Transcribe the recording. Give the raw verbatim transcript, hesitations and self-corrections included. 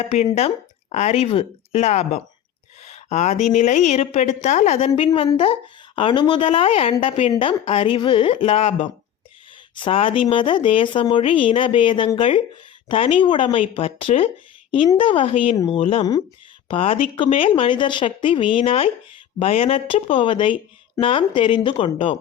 பிண்டம் அறிவு லாபம். ஆதிநிலை இருப்பெடுத்தால் அதன்பின் வந்த அணுமுதலாய் அண்டபிண்டம் அறிவு லாபம். சாதி மத தேசமொழி இனபேதங்கள் தனி உடைமை பற்று இந்த வகையின் மூலம் பாதிக்கு மேல் மனிதர் சக்தி வீணாய் பயனற்று போவதை நாம் தெரிந்து கொண்டோம்.